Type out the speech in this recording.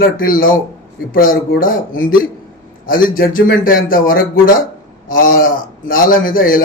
Till now ఇప్పటివరకు కూడా ఉంది. అది జడ్జిమెంట్ అయ్యేంత వరకు కూడా ఆ నాలా మీద.